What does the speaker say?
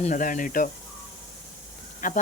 വന്നതാണ് കേട്ടോ. അപ്പോൾ.